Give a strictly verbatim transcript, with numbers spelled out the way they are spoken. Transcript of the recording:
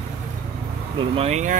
หลุดออกมาง่ายๆ